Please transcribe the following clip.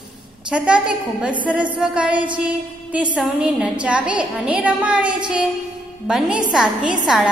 છતાં તે ખૂબ જ સરસ વગાડે છે. તે સૌને નચાવે અને રમાડે છે. બંને સાથે શાળા.